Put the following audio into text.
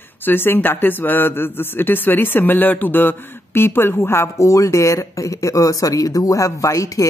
So he's saying that is it is very similar to the people who have old hair, sorry, who have white hair.